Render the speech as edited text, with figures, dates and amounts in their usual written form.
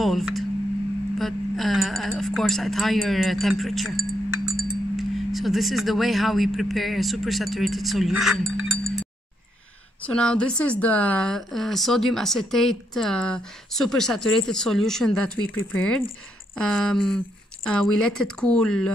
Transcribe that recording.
But of course at higher temperature. So this is the way how we prepare a supersaturated solution. So now this is the sodium acetate supersaturated solution that we prepared. We let it cool.